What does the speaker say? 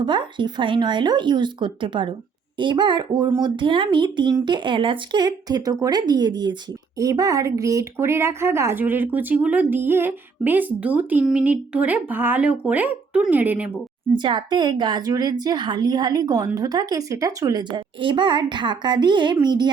অথবা refine অয়েলও use করতে পারো। এবার ওর মধ্যে আমি 3টে এলাচকে থেতো করে দিয়ে দিয়েছি। এবার গ্রেট করে রাখা গাজরের কুচিগুলো দিয়ে বেশ 2-3 মিনিট ধরে ভালো করে একটু নেড়ে নেব, যাতে গাজরের যে হালি হালি গন্ধ থাকে সেটা চলে যায়। এবার ঢাকা দিয়ে মিডিয়াম।